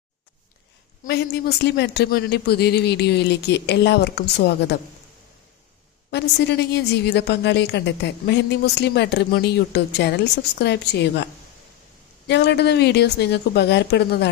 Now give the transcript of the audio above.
മെഹന്തി മുസ്ലിം മാട്രിമോണിയുടെ പുതിയൊരു വീഡിയോയിലേക്ക് എല്ലാവർക്കും സ്വാഗതം. മനസ്സിലിണങ്ങിയ ജീവിത പങ്കാളിയെ കണ്ടെത്താൻ മെഹന്തി മുസ്ലിം matrimony YouTube channel subscribe ചെയ്യുക. ഞങ്ങളുടെ വീഡിയോസ് നിങ്ങൾക്ക് ഉപകാരപ്പെടുന്നതാണ്.